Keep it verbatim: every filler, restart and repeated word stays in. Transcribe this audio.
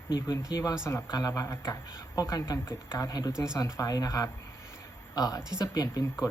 มีพื้นที่ว่างสำหรับการระบายอากาศ ป้องกันการเกิดก๊าซไฮโดรเจนซัลไฟด์นะครับ เอ่อที่จะเปลี่ยนเป็นกรด